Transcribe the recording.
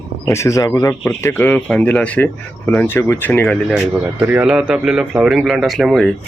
असे जागोजाग प्रत्येक फांदीला असे फुलांचे गुच्छ निघालेले आहेत बघा. तर याला आता आपल्याला फ्लावरिंग प्लांट असल्यामुळे.